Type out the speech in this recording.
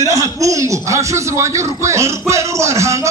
Aha bibungo. Aha rushozi rwangye orurikwera. Orurikwera orwa Ruhanga.